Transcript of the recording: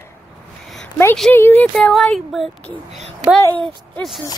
Make sure you hit that like button and subscribe.